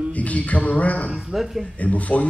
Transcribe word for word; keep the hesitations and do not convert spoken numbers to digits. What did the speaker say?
He keep coming around. He's looking. And before you